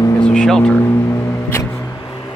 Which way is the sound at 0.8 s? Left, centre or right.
Left.